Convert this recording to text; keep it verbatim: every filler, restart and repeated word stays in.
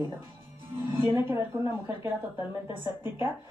Tiene que ver con una mujer que era totalmente escéptica.